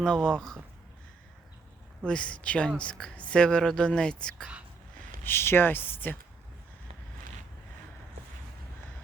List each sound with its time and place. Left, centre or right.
0.3 s a woman's voice: centre
2.0 s a woman's voice: centre
5.2 s speech: left